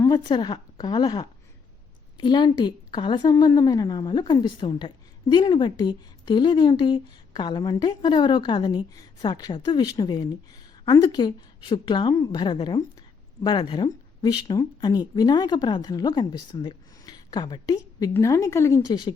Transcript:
సంవత్సర, కాలహ ఇలాంటి కాల సంబంధమైన నామాలు కనిపిస్తూ ఉంటాయి. దీనిని బట్టి తేలేదేమిటి? కాలం అంటే మరెవరో కాదని సాక్షాత్తు విష్ణువే అని. అందుకే శుక్లాం భరధరం విష్ణు అని వినాయక ప్రార్థనలో కనిపిస్తుంది. కాబట్టి విఘ్నాన్ని కలిగించే శక్తి.